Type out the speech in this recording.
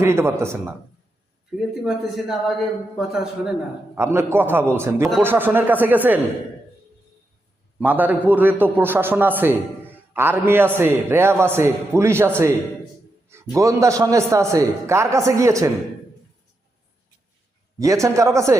ফিরিতে পারতেছেন না? ফিরতে পারতেছি না, আমাকে কথা শোনে না। আপনি কথা বলছেন, প্রশাসনের কাছে গেছেন? মাদারীপুরে তো প্রশাসন আছে, আর্মি আছে, র্যাব আছে, পুলিশ আছে, গোয়েন্দা সংস্থা আছে, কার কাছে গিয়েছেন? গিয়েছেন কারো কাছে?